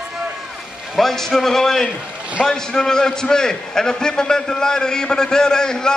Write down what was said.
Manche nummer 1, manche nummer 2. En op dit moment de leider hier bij de derde en